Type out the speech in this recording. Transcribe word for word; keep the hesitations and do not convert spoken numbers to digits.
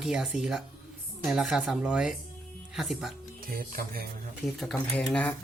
TRC ละ ในราคา สามร้อยห้าสิบ บาท Test กำแพงนะครับ Test กับกำแพงนะฮะ